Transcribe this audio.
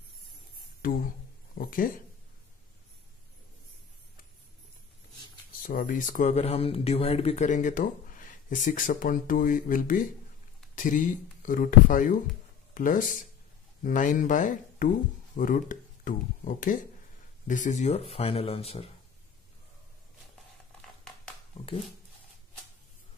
2. Okay, so अभी इसको अगर हम divide भी करेंगे तो 6 upon 2 will be 3 root 5 plus 9 by 2 root 2. Okay, this is your final answer. Okay.